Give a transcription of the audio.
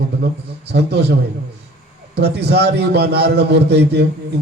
ఉంటున్నాం. సంతోషమైంది. ప్రతిసారి మా నారాయణమూర్తి అయితే.